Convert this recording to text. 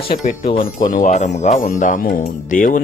పెట్టుకొని వారముగా ఉందాము. దేవుని.